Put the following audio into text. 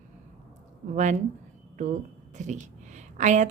1 2 3. आणि आता.